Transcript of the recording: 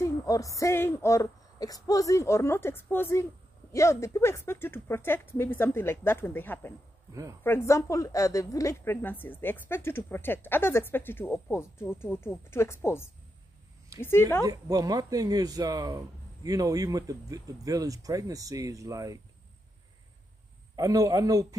Or saying or exposing or not exposing. Yeah, the people expect you to protect maybe something like that when they happen. Yeah. For example, the village pregnancies, they expect you to protect. Others expect you to oppose, to expose. You see now? Yeah, well, my thing is, you know, even with the village pregnancies, like, I know.